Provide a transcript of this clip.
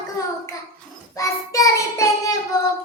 നോക്കാം. ഫസ്റ്റ് അറിയ തന്നെ.